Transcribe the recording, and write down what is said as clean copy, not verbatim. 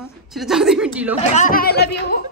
छिटो जाऊ तिमी, ढिलो। I love you.